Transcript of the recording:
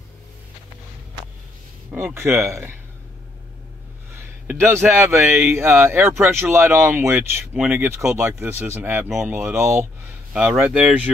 Okay. It does have a air pressure light on, which when it gets cold like this isn't abnormal at all. Right there's